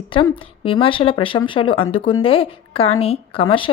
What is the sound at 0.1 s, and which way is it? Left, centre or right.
Speech, left.